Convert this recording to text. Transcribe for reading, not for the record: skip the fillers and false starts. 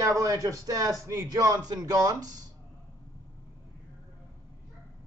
Avalanche of Stastny, Johnson, Gaunce.